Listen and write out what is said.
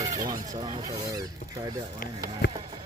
Once. I don't know if I've ever tried that line or not.